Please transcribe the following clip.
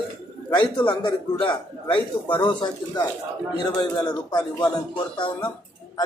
రైతులందరికీ కూడా రైతు భరోసా కింద 20,000 రూపాయలు ఇవ్వాలని కోరుతా ఉన్నాం.